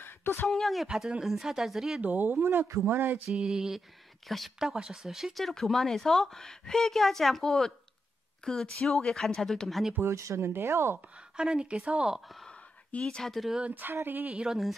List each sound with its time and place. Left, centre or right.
0.0 s a sound: left
0.5 s speech: centre
0.8 s speech: centre
2.0 s speech: right
3.3 s speech: centre
10.0 s speech: right
10.4 s speech: right
11.3 s speech: centre
12.4 s a sound: centre
13.7 s speech: right
14.3 s speech: centre